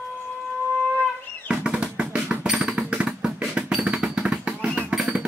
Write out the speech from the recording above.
(no speech)